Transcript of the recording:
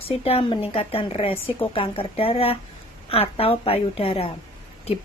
Oksida meningkatkan resiko kanker darah atau payudara. Di